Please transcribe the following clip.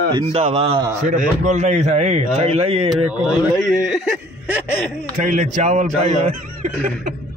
زندہ باد۔ صرف بنگل نہیں سہی، تھیلا ہی ہے، ویکھو۔ تھیلا ہی ہے۔ تھیلے چاول پائی۔